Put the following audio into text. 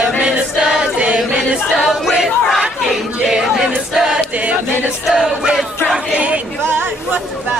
Minister, dear Minister, we're fracking. Dear Minister, dear Minister, we're fracking. But what about